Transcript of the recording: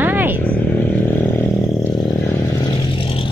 Nice.